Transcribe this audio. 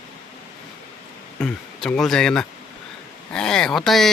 Jungle jai kena. Hodai.